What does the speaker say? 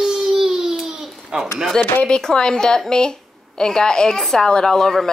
Oh, no. The baby climbed up me and got egg salad all over my